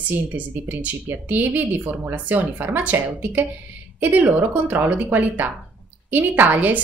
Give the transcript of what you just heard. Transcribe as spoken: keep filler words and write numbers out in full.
Sintesi di principi attivi, di formulazioni farmaceutiche e del loro controllo di qualità. In Italia il